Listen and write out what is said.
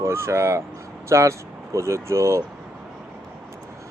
পয়সা, চার্জ প্রযোজ্য।